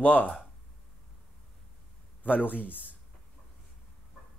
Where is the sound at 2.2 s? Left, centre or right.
Left.